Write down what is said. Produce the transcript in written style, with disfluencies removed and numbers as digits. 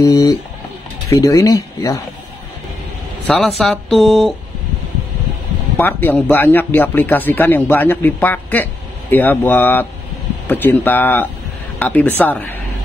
Video ini ya, salah satu part yang banyak diaplikasikan, yang banyak dipakai ya buat pecinta api besar.